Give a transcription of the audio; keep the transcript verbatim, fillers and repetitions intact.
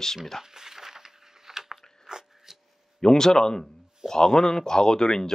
있습니다. 용서란 과거는 과거대로 인정.